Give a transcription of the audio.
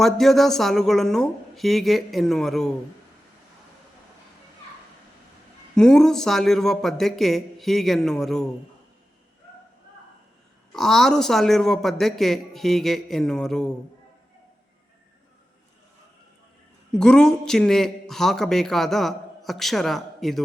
ಪದ್ಯದ ಸಾಲುಗಳನ್ನು ಹೀಗೆ ಎನ್ನುವರು. ಮೂರು ಸಾಲಿರುವ ಪದ್ಯಕ್ಕೆ ಹೀಗೆನ್ನುವರು. ಆರು ಸಾಲಿರುವ ಪದ್ಯಕ್ಕೆ ಹೀಗೆ ಎನ್ನುವರು. ಗುರು ಚಿಹ್ನೆ ಹಾಕಬೇಕಾದ ಅಕ್ಷರ ಇದು.